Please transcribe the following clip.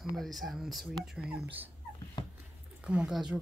Somebody's having sweet dreams. Come on, guys. We're